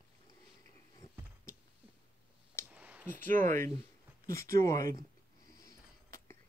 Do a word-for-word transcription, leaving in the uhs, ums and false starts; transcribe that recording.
Destroyed. Destroyed.